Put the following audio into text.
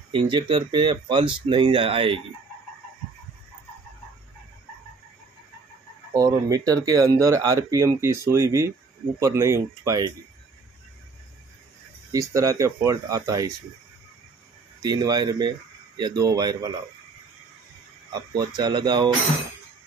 Injector पे pulse नहीं आएगी और मीटर के अंदर आरपीएम की सुई भी ऊपर नहीं उठ पाएगी। इस तरह के फॉल्ट आता है इसमें, 3 वायर में या 2 वायर वाला हो। आपको अच्छा लगा हो।